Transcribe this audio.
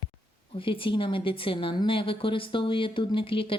Офіційна медицина не використовує дудник лікарський.